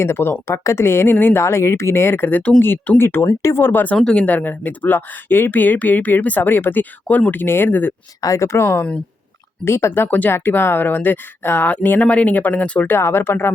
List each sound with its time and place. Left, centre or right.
0.0 s speech: left
3.9 s speech: centre
4.4 s speech: left
8.2 s speech: left; by 12.9 s centre
12.9 s speech: left